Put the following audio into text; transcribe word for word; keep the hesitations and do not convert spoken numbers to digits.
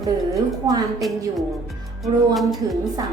หรือความเป็นอยู่ รวมถึงสัง